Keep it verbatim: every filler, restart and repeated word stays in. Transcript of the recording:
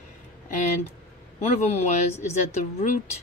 And one of them was is that the root